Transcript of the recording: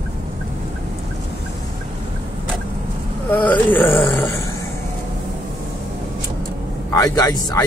Hi guys.